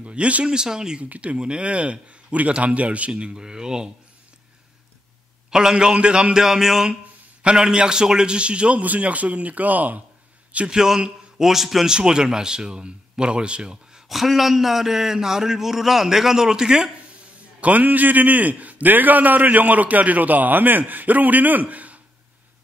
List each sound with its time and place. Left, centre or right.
0.0 s speech: right
0.5 s a man's voice: centre
1.0 s a man's voice: right; by 3.9 s centre
5.5 s a man's voice: centre
6.4 s a man's voice: centre; by 8.8 s right
8.8 s speech: right
10.7 s a man's voice: centre
11.9 s a man's voice: centre
14.0 s a man's voice: centre
17.6 s a man's voice: right